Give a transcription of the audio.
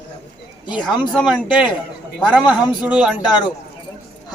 ఈ హంసం అంటే పరమహంసుడు అంటారు.